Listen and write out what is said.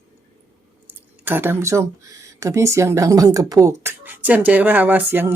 ค่ะท่านผู้ชม ก็มีเสียงดังบังกะโพก เซียนใจว่าเสียง